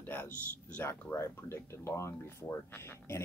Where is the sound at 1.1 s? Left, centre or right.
Left.